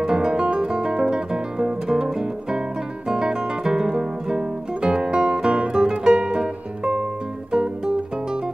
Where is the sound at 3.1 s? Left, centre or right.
Centre.